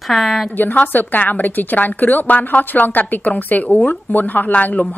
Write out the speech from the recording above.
ថាយន្តហោះស៊ើបការអាមេរិកជាច្រើនគ្រឿងបានហោះឆ្លងកាត់ទីក្រុងសេអ៊ូលមុនហោះឡើងលំ។